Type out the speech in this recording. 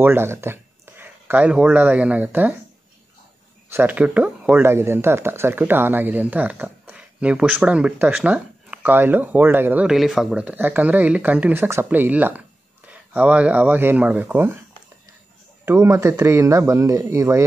Hold ಆಗುತ್ತೆ. Coil hold ಆದಾಗ ಏನಾಗುತ್ತೆ? ಸರ್ಕ್ಯೂಟು ಹೋಲ್ಡ್ ಆಗಿದೆ ಅಂತ ಅರ್ಥ, ಸರ್ಕ್ಯೂಟ್ ಆನ್ ಆಗಿದೆ ಅಂತ ಅರ್ಥ. ನೀವು ಪುಷ್ ಬಟನ್ ಬಿಟ್ಟ ತಕ್ಷಣ ಕಾಯಿಲು ಹೋಲ್ಡ್ ಆಗಿರೋದು ರಿಲೀಫ್ ಆಗಿಬಿಡುತ್ತೆ. ಯಾಕಂದರೆ ಇಲ್ಲಿ ಕಂಟಿನ್ಯೂಸ್ ಆಗಿ ಸಪ್ಲೈ ಇಲ್ಲ. ಆವಾಗ ಏನು ಮಾಡಬೇಕು? 2 ಮತ್ತು 3ಯಿಂದ ಬಂದು ಈ ವೈರ್.